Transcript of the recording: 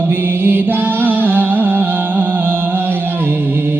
বিদায়।